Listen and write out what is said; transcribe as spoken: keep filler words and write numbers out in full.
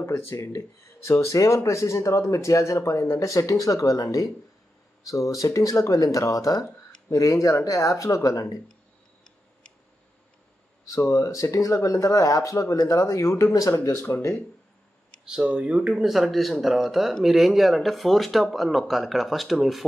Press చేయండి. So save అని press చేసిన తర్వాత మీరు చేయాల్సిన పని ఏంటంటే సెట్టింగ్స్లోకి వెళ్ళండి. సో సెట్టింగ్స్లోకి వెళ్ళిన తర్వాత మీరు ఏం చేయాలంటే యాప్స్లోకి వెళ్ళండి. సో సెట్టింగ్స్లోకి వెళ్ళిన తర్వాత యాప్స్లోకి వెళ్ళిన తర్వాత యూట్యూబ్ని సెలెక్ట్ చేసుకోండి. సో యూట్యూబ్ని సెలెక్ట్ చేసిన తర్వాత మీరు ఏం చేయాలంటే ఫోర్ స్టాప్ అని నొక్కాలి. ఇక్కడ ఫస్ట్ మీ.